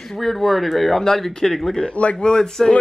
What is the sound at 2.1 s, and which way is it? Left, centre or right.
Speech, left.